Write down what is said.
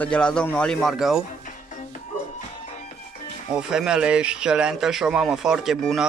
De la domnul Ali Margău. O femeie excelentă și o mamă foarte bună.